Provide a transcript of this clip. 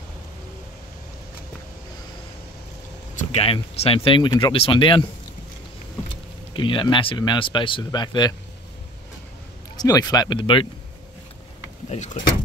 So again, same thing, we can drop this one down, giving you that massive amount of space through the back there. It's nearly flat with the boot. They just click.